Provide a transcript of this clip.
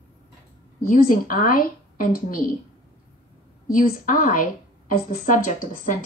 Using I and me. Use I as the subject of a sentence.